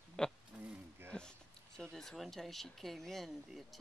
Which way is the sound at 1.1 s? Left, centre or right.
Centre.